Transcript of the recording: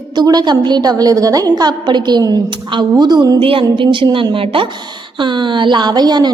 కూడా కంప్లీట్ అవ్వలేదు కదా, ఇంకా అప్పటికి ఆ ఊదు ఉంది అనిపించింది అనమాట. లావయ్యాను.